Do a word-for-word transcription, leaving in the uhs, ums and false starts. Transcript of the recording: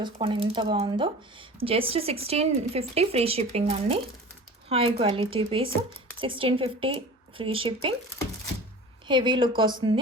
చూసుకోండి ఎంత బాగుందో. Just sixteen fifty free shipping అండి. High quality piece, sixteen fifty free shipping, heavy look వస్తుంది.